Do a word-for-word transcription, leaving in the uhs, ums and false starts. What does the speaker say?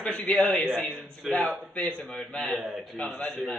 Especially the earlier Yeah, seasons without theatre mode, man. I can't Yeah, Jesus, imagine that.